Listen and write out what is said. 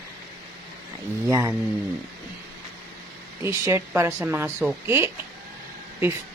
Ayan. T-shirt para sa mga suki. 50.